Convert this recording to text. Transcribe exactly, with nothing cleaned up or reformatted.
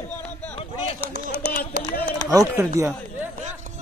Out कर दिया।